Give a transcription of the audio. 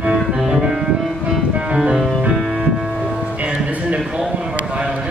And this is Nicole, one of our violinists.